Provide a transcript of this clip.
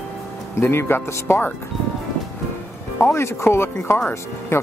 And then you've got the Spark. All these are cool looking cars. You know,